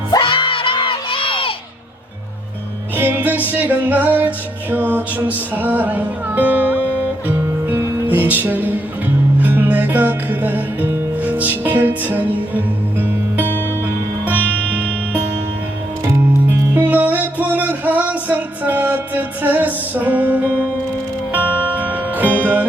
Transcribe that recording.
사랑해! 힘든 시간 날 지켜준 사람, 이제 내가 그댈 지킬 테니. 너의 품은 항상 따뜻했어. 고단.